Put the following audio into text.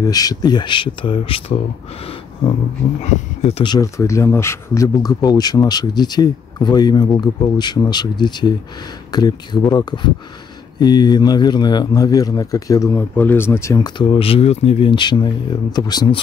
Я считаю, что это жертвой для благополучия наших детей, во имя благополучия наших детей, крепких браков. И, наверное, как я думаю, полезно тем, кто живет невенчанный, допустим,